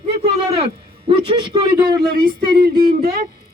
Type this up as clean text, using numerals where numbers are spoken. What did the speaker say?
Teknik olarak uçuş koridorları istenildiğinde.